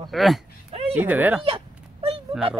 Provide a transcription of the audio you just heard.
Sí, de veras. La